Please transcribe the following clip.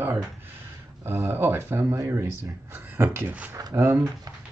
Oh, I found my eraser. Okay.